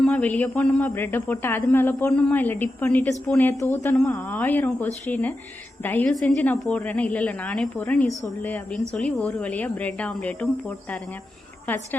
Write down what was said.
வெளியே போடணுமா, ப்ரெட்டை போட்டு அது மேலே போடணுமா, இல்லை டிப் பண்ணிவிட்டு ஸ்பூன் ஏற்று ஊற்றணுமா, 1000 கொஸ்டின்னு. தயவு செஞ்சு நான் போடுறேன்னா, இல்லை இல்லை நானே போடுறேன் நீ சொல்லு அப்படின்னு சொல்லி ஒரு வழியாக ப்ரெட் ஆம்லேட்டும் போட்டாருங்க. ஃபஸ்ட்டு.